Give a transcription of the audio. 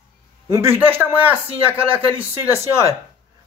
Um bicho desse tamanho assim, aquele cílio assim, olha.